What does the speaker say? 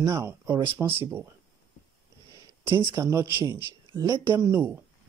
Now or responsible. Things cannot change. Let them know.